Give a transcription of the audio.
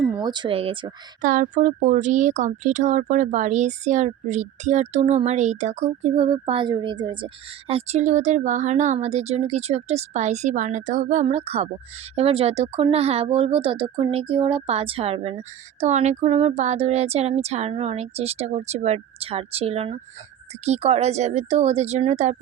মোচ হয়ে গেছিলো। তারপরে পরিয়ে কমপ্লিট হওয়ার পরে বাড়ি এসেছি, আর ঋদ্ধি আর তনু আমার এই দেখো কীভাবে পা জড়িয়ে ধরেছে। অ্যাকচুয়ালি ওদের বাহানা, আমাদের জন্য কিছু একটা স্পাইসি বানাতে হবে, আমরা খাবো। এবার যতক্ষণ না হ্যাঁ বলবো ততক্ষণ নাকি ওরা পা ছাড়বে না। তো অনেকক্ষণ আমার পা ধরে আছে আর আমি ছাড়ানোর অনেক চেষ্টা করছি, বাট ছাড়ছিল না। তো কী করা যাবে, তো ওদের জন্য তারপর।